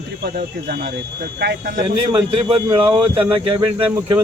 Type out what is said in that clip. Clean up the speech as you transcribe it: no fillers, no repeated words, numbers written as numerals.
मंत्रिपदावरती जाणार आहेत, तर काय त्यांना? त्यांनी मंत्रिपद मिळावं, त्यांना कॅबिनेट नाही मुख्यमंत्री.